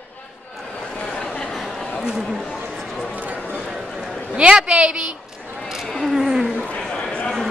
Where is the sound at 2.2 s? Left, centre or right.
Centre.